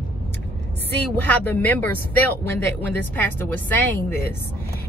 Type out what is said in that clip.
See how the members felt when this pastor was saying this.